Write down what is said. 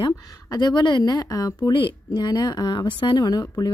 അതേപോലെ തന്നെ പുളി ഞാൻ അവസാനമാണ് പുളി.